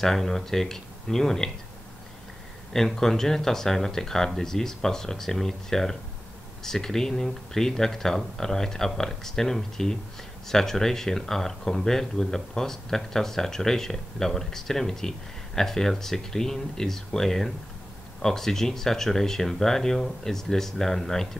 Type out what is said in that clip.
Cyanotic neonate. In congenital cyanotic heart disease, pulse oximeter screening preductal right upper extremity saturation are compared with the postductal saturation lower extremity. A failed screen is when oxygen saturation value is less than 90.